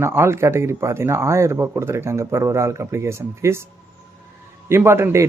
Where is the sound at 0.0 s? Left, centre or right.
Right.